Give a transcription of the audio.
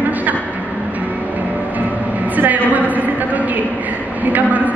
ました。辛い思いをさせた時、我慢。